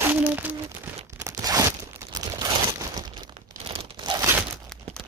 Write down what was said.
You know that?